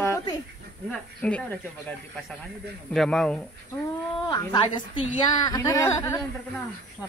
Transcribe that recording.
Putih. Enggak, kita udah coba ganti pasangannya dia nggak mau. Oh, angsa aja setia. Ini yang terkenal.